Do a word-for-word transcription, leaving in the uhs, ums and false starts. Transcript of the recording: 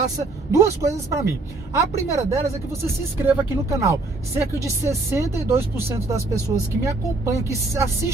Duas coisas para mim. A primeira delas é que você se inscreva aqui no canal. Cerca de sessenta e dois por cento das pessoas que me acompanham, que assistem